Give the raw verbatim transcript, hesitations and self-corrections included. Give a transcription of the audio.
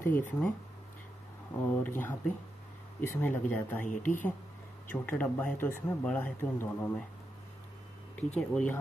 इसमें और यहाँ पे इसमें लग जाता है ये, ठीक है। छोटा डब्बा है तो इसमें, बड़ा है तो इन दोनों में, ठीक है। और यहाँ।